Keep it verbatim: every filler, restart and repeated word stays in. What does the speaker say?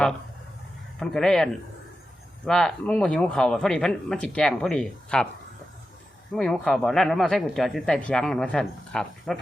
เพิ่นก็เลยอั่นว่ามึงบ่หิวข้าวบ่พอดีเพิ่นมันสิแกล้งพอดี ครับ มึงหิวข้าวบ่แล้วรถมอเตอร์ไซค์กูจอดอยู่ใต้เถียงนั่นว่าซั่น ครับ รถ